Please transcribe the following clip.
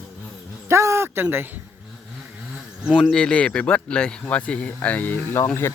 จักจั่งใด มุ่นเอเล่ไปเบิดเลย ว่าสิลองเฮ็ด